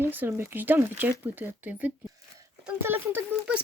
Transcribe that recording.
Sobie robię jakiś dom, wiecie, płyty ja tutaj wytnę. Ten telefon tak był bez.